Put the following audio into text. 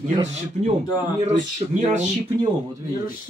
Не расщепнем. Да. Не расщепнем. Не расщепнем. Вот видите.